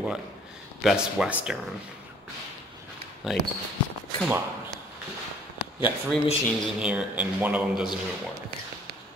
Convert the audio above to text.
What? Best Western. Like, come on. You got three machines in here and one of them doesn't even work.